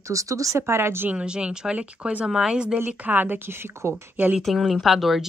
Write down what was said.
Tudo separadinho, gente. Olha que coisa mais delicada que ficou. E ali tem um limpador de